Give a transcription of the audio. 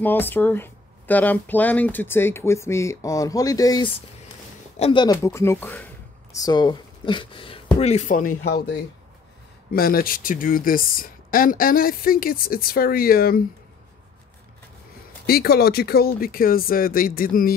Master that I'm planning to take with me on holidays, and then a BookNook. So really funny how they managed to do this, and I think it's very ecological, because they didn't